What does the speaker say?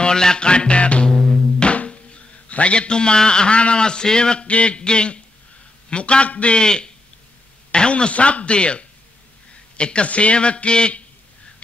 නොලකට රජතුමා අහනවා සේවකයෙක්ගෙන් මොකක්ද ඇහුණු ශබ්දය? එක සේවකයෙක්.